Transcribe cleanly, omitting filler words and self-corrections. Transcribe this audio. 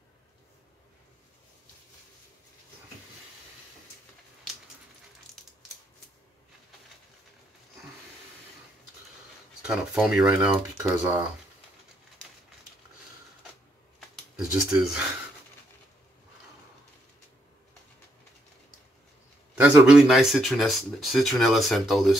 It's kind of foamy right now because it just is. That's a really nice citronella scent though, this